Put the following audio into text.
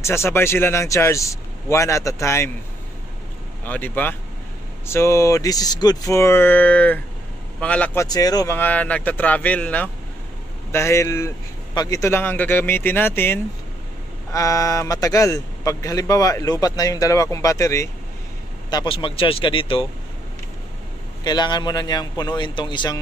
Sasabay sila ng charge one at a time. O, di ba? So, this is good for mga lakwatsero, mga nagta-travel, no? Dahil pag ito lang ang gagamitin natin, matagal. Pag halimbawa, lubat na yung dalawa kong battery, tapos mag-charge ka dito, kailangan mo na niyang punuin tong isang